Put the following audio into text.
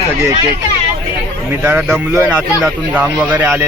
सगळे एक एक. मी जरा दमलोय नाचून नाचून, घाम वगैरे आले.